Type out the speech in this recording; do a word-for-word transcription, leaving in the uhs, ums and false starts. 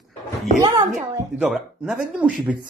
Ja mam całe. Dobra, nawet nie musi być.